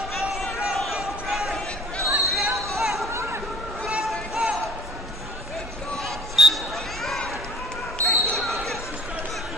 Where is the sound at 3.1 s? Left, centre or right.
Right.